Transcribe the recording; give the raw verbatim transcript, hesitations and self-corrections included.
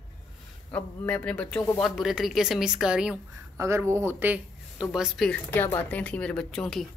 अब मैं अपने बच्चों को बहुत बुरे तरीके से मिस कर रही हूँ। अगर वो होते तो बस फिर क्या बातें थी मेरे बच्चों की।